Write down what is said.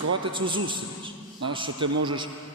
Цю зустріч, що ти можеш.